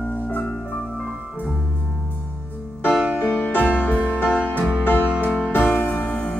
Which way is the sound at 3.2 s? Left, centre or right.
Left.